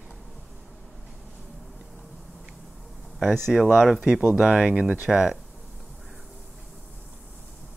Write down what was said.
I see a lot of people dying in the chat.